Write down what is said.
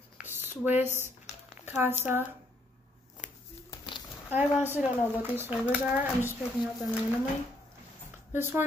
Swiss Käse. I honestly don't know what these flavors are. I'm just picking up them randomly. This one.